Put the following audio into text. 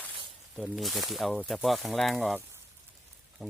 ต้นนี้ก็สิเอาเฉพาะข้างล่างออก